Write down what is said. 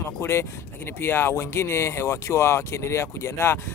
Kule, lakini pia wengine wakiwa wakiendelea kujiandaa.